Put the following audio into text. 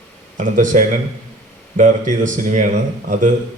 അനന്തശയനൻ direct ചെയ്ത സിനിമയാണ് അത്.